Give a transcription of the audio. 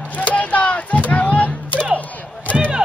全垒打，郑凯文。